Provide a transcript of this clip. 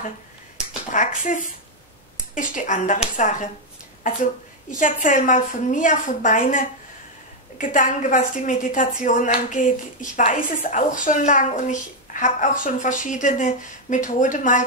Die Praxis ist die andere Sache. Also ich erzähle mal von mir, von meinen Gedanken, was die Meditation angeht. Ich weiß es auch schon lang und ich habe auch schon verschiedene Methoden mal.